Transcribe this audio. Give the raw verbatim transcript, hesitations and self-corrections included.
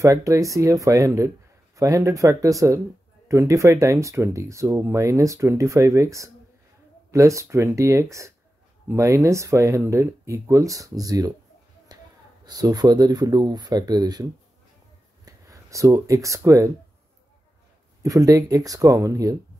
Factorize here five hundred. five hundred factors are twenty-five times twenty. So minus twenty-five x plus twenty x minus five hundred equals zero. So further if you do factorization, so x square, if you take x common here,